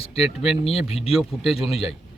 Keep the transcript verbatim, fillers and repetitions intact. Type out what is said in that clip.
Statement নিয়ে video footage অনুযায়ী।